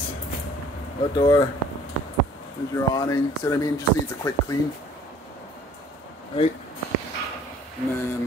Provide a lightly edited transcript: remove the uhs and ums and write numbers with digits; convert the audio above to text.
Outdoor. There's your awning. See what I mean? Just needs a quick clean. Right? And then